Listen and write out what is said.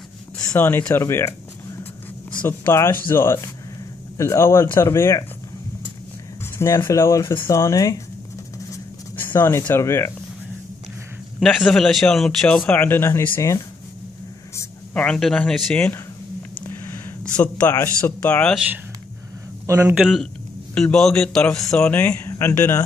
الثاني تربيع، 16 زائد الأول تربيع، 2 في الأول في الثاني، الثاني تربيع. نحذف الأشياء المتشابهة، عندنا هني سين وعندنا هني سين، 16 16، وننقل الباقي الطرف الثاني. عندنا.